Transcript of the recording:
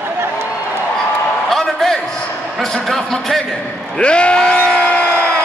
On the bass, Mr. Duff McKagan. Yeah!